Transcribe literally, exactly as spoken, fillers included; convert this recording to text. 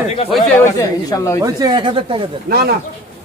হইছে হইছে ইনশাআল্লাহ হইছে। এক হাজার টাকা দেন। না না।